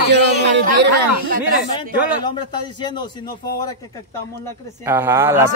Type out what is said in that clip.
Mire, el hombre está diciendo, si no fue ahora que captamos la creciente. Ajá, la